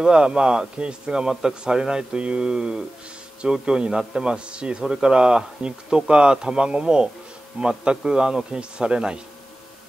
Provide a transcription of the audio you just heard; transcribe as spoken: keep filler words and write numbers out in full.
はまあ検出が全くされないという状況になってますし、それから肉とか卵も全くあの検出されない。